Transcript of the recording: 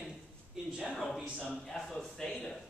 in general, be some f of theta.